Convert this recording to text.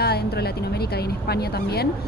dentro de Latinoamérica y en España también.